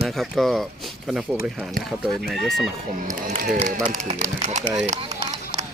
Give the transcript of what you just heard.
นะครับก็คณะผู้บริหารนะครับ โดยนายกสมาคมอำเภอบ้านผือนะครับได้